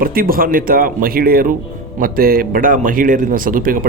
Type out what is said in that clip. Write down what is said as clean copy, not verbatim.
ಪ್ರತಿಭಾನ್ವಿತ ಮಹಿಳೆಯರು ಮತ್ತು ಬಡ ಮಹಿಳೆಯರಿಂದ ಸದುಪಯೋಗ.